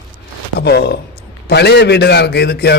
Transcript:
அப்போது பழைய வீடுகாரருக்கு இதுக்கு.